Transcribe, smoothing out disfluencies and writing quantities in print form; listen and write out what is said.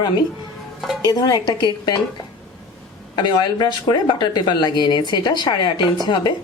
আমি এ ধরনের একটা কেক প্যান আমি অয়েল ব্রাশ করে বাটার পেপার লাগিয়ে নিয়েছি। এটা 8.5 ইঞ্চি হবে।